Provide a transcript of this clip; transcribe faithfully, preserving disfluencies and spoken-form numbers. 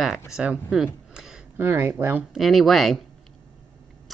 Back. So, hmm. All right. Well, anyway.